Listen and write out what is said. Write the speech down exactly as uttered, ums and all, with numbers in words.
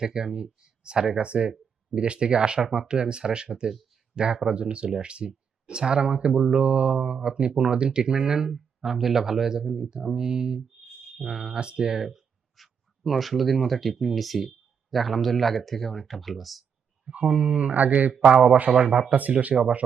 থেকে আমি স্যারের কাছে বিদেশ থেকে আসার মাত্রই আমি স্যারের সাথে দেখা করার জন্য চলে আসছি। স্যার আমাকে বলল, আপনি পনেরো দিন ট্রিটমেন্ট নেন, আলহামদুলিল্লাহ ভালো হয়ে যাবেন। তো আমি আজকে পনেরো ষোলো দিন মতো ট্রিটমেন্ট নিছি, যাক আলহামদুলিল্লাহ আগের থেকে অনেকটা ভালো আছে। এখন আগে পা অবাস অবাস ভাবটা ছিল, সেই অবাস।